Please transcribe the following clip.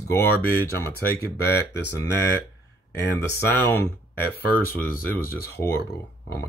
Garbage. I'm gonna take it back, this and that. And the sound at first was just horrible. Oh my